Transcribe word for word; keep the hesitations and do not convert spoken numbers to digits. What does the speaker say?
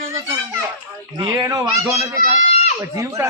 લે એનો વાંધો નથી કાંઈ, પણ જીવતા.